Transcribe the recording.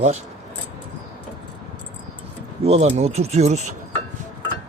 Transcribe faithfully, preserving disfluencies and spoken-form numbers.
Var. Yuvalarını oturtuyoruz.